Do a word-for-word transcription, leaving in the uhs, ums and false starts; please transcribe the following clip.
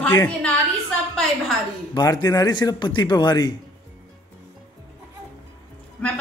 भारतीय नारी सब पे भारी। भारतीय नारी सिर्फ पति पे भारी। मैं।